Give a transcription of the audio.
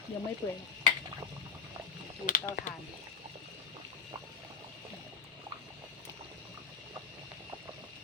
ยังไม่เปื่อยหรอก ดูเตาถ่าน